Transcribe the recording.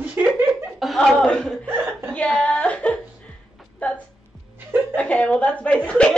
You. Oh, yeah. That's okay, well that's basically